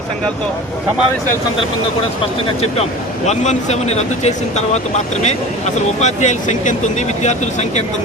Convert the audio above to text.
సంఘాలతో సమావేశాల సందర్భంగా కూడా స్పష్టంగా చెప్పాం. 117 రద్దు చేసిన తర్వాత మాత్రమే అసలు ఉపాధ్యాయుల సంఖ్య ఎంత ఉంది, విద్యార్థుల సంఖ్య ఎంత ఉంది.